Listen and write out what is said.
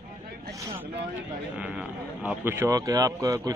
अच्छा। हाँ, आपको शौक है, आपका कोई।